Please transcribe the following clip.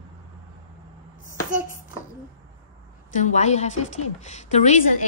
16. Then why you have 15? The reason